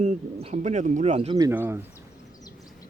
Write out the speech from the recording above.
한 번이라도 물을 안 주면은.